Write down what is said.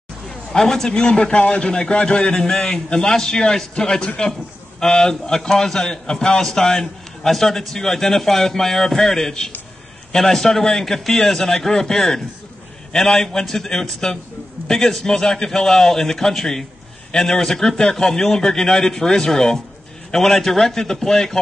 I went to Muhlenberg College and I graduated in May. And last year I took up a cause of Palestine. I started to identify with my Arab heritage. And I started wearing keffiyehs and I grew a beard. And I went to, it's the biggest, most active Hillel in the country. And there was a group there called Muhlenberg United for Israel. And when I directed the play called